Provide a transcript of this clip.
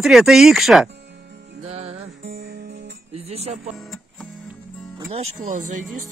Смотри, это Икша. Да. Здесь наш класс, зайди.